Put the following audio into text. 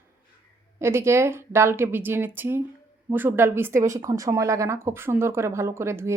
এদিকে ডালটি ভিজিয়ে নিচ্ছি। মুসুর ডাল ভিজতে বেশিক্ষণ সময় লাগে না, খুব সুন্দর করে ভালো করে ধুয়ে।